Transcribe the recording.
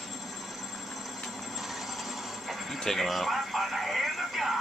You take him out.